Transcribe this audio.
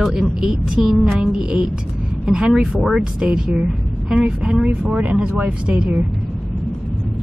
Built in 1898, and Henry Ford stayed here. Henry Ford and his wife stayed here.